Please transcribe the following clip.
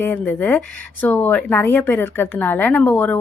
இருந்தது. ஸோ நிறைய பேர் இருக்கிறதுனால நம்ம ஒரு